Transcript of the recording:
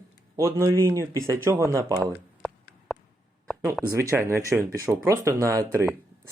одну лінію, після чого напали. Ну, звичайно, якщо він пішов просто на А3,